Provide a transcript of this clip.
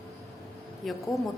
Якому.